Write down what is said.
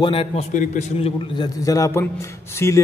One atmospheric pressure म्हणजे ज्याला आपण सी.